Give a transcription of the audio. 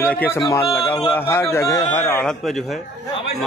देखिए सब माल लगा हुआ है हर जगह, हर आड़त पे जो है।